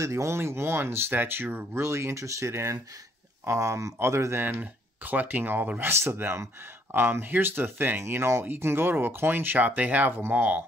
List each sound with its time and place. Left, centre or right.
0.0 s speech: right
1.8 s speech: right
3.4 s speech: right
4.5 s speech: right
8.0 s speech: right